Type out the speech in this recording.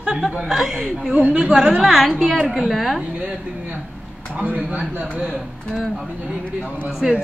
உங்களுக்கு வர்றதெல்லாம் ஆன்ட்டியா இருக்குல்ல? நீங்களே எடுத்துக்கங்க. ஒரு மேட்லாப் அப்படின்னு சொல்லி இன்ட்ரோடியூஸ். சரி.